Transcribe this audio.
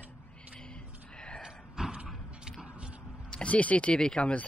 CCTV cameras.